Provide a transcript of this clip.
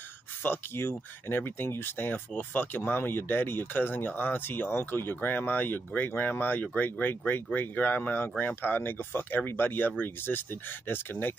Fuck you and everything you stand for. Fuck your mama, your daddy, your cousin, your auntie, your uncle, your grandma, your great-grandma, your great-great-great-great-grandma, grandpa, nigga. Fuck everybody ever existed that's connected.